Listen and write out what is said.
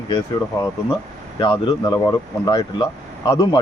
KSEBയുടെ ഭാഗത്തുനിന്ന് യാതൊരു നിലപാടും ഉണ്ടായിട്ടില്ല. അതും.